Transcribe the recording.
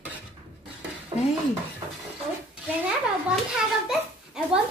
Hey. Remember, one pack of this and one.